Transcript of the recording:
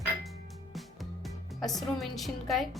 ಹಸಿರು ಮೆಣಸಿನ್ಕಾಯಿ.